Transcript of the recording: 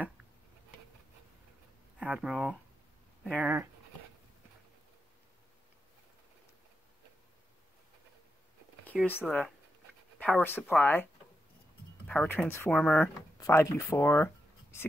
Admiral there. Here's the power supply, power transformer, 5U4,